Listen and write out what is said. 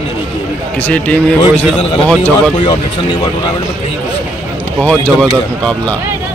किसी टीम की कोई बहुत ज़बरदस्त, कोई ऑब्जेक्शन नहीं हुआ टूर्नामेंट में कहीं कुछ। बहुत ज़बरदस्त मुकाबला।